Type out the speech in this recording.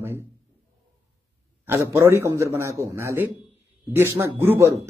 आज प्रहरी कमजोर बनाएको हुनाले देशमा ग्रुपहरू।